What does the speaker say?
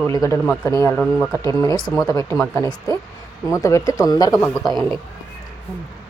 ఉల్లిగడ్డలు మగ్గని ఒక 10 మినిట్స్ మూత పెట్టి మగ్గనిస్తే, మూత పెడితే తొందరగా మగ్గుతాయండి.